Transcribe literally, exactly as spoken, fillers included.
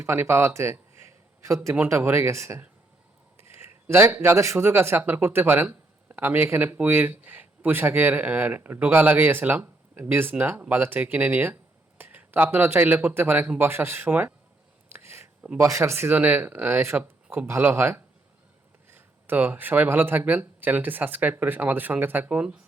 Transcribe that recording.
পানি পাওয়াতে সত্যি মনটা ভরে গেছে। যাই হোক, যাদের সুযোগ আছে আপনারা করতে পারেন। আমি এখানে পুঁইর পুঁই শাকের ডোগা লাগিয়েছিলাম, বীজ না, বাজার থেকে কিনে নিয়ে। তো আপনারা চাইলে করতে পারেন এখন বর্ষার সময়, বর্ষার সিজনে এসব খুব ভালো হয়। তো সবাই ভালো থাকবেন, চ্যানেলটি সাবস্ক্রাইব করে আমাদের সঙ্গে থাকুন।